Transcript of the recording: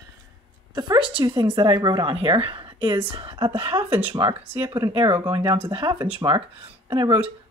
The first two things that I wrote on here is at the half inch mark. See, I put an arrow going down to the half inch mark, and I wrote